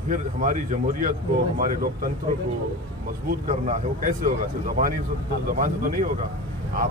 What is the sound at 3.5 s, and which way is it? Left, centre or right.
Speech, right.